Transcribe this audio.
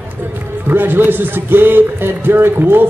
Congratulations to Gabe and Derek Wolf.